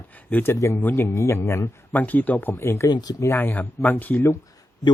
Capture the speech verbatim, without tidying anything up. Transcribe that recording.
หรือจะอย่างนู้นอย่างนี้อย่างนั้น บางทีตัวผมเองก็ยังคิดไม่ได้ครับ บางทีลูก